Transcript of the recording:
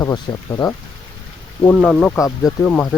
পাশাপাশি আপনারা অন্যান্য কাপ জাতীয় মাছের।